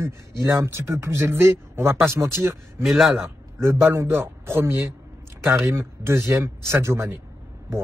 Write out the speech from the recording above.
Il est un petit peu plus élevé, on va pas se mentir. Mais là, le Ballon d'Or, premier, Karim, deuxième, Sadio Mané. Bon,